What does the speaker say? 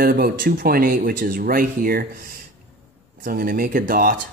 At about 2.8, which is right here. So I'm going to make a dot.